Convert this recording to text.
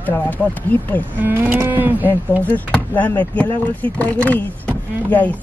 Trabajo aquí, pues. Entonces las metí en la bolsita gris y ahí.